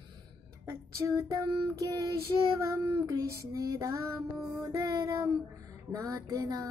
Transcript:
अच्युतं केशवं कृष्णदामोदरं नाथ।